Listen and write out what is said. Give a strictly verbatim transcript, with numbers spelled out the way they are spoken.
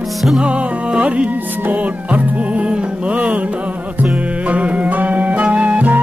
Սնարիս մոր արթուն մնացել։